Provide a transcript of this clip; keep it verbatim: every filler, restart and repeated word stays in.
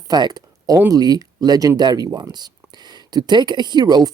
Affect only legendary ones. To take a hero.